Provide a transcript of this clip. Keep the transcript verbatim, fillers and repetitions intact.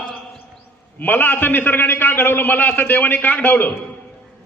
मला असं निसर्गाने का घडवलं, मला असं देवाने का घडवलं?